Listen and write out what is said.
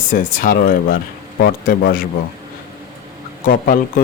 ছাড়ো এবার, পড়তে বসবো। কপাল।